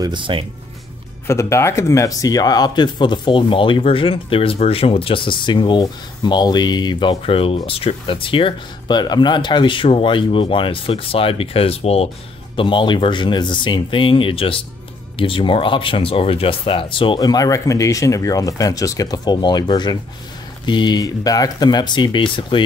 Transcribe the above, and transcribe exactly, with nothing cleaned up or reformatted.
The same. For the back of the Mepsy, I opted for the full MOLLE version. There is a version with just a single MOLLE Velcro strip that's here, but I'm not entirely sure why you would want a slick slide because, well, the MOLLE version is the same thing. It just gives you more options over just that. So in my recommendation, if you're on the fence, just get the full MOLLE version. The back of the Mepsy basically